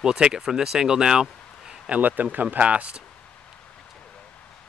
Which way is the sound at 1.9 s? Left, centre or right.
Right.